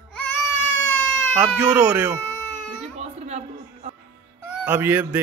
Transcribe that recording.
आप क्यों रो रहे हो? वीडियो पॉज कर, मैं आपको। अब ये।